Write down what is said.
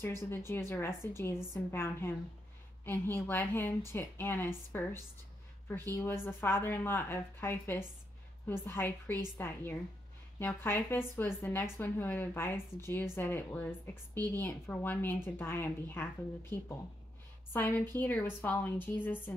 Of the Jews arrested Jesus and bound him, and he led him to Annas first, for he was the father-in-law of Caiaphas, who was the high priest that year. Now Caiaphas was the next one who had advised the Jews that it was expedient for one man to die on behalf of the people. Simon Peter was following Jesus.